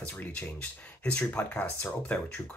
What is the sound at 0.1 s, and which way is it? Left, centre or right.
Speech, left.